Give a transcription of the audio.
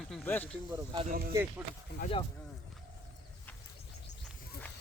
Best. Okay, आ जाओ.